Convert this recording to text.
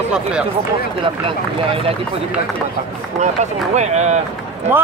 Qu'est-ce que vous pensez de la plainte? Il a déposé plainte ce matin. Pas seulement, ouais. Moi,